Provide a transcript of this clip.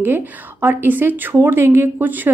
और इसे छोड़ देंगे कुछ।